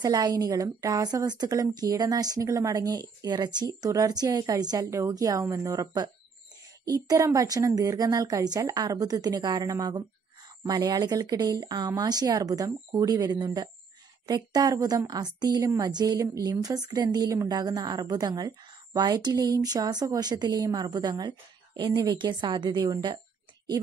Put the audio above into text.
രാസലായനികളും രാസവസ്തുക്കളും കീടനാശിനികളും അടങ്ങിയ ഇറച്ചി തുടർച്ചയായി കഴിച്ചാൽ രോഗിയാവുമെന്നുറപ്പ്. ഇത്തരം ഭക്ഷണം ദീർഘനാൾ കഴിച്ചാൽ അർബുദത്തിന് കാരണമാകും. മലയാളികൾക്കിടയിൽ ആമാശയാർബുദം കൂടി വരുന്നുണ്ട്. രക്താർബുദം, അസ്ഥിയിലും മജ്ജയിലും ലിംഫസ് ഗ്രന്ഥിയിലും ഉണ്ടാകുന്ന അർബുദങ്ങൾ, വയറ്റിലെയും ശ്വാസകോശത്തിലെയും അർബുദങ്ങൾ എന്നിവയ്ക്ക് സാധ്യതയുണ്ട്.